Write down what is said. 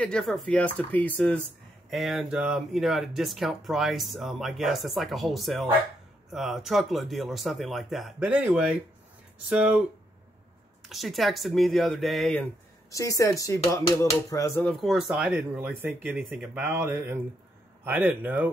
Get different Fiesta pieces and, you know, at a discount price. I guess it's like a wholesale truckload deal or something like that. But anyway, so she texted me the other day and she said she bought me a little present. Of course, I didn't really think anything about it and I didn't know.